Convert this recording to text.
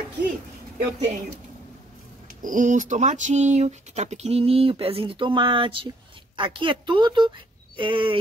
Aqui eu tenho uns tomatinhos, que tá pequenininho, pezinho de tomate. Aqui é tudo.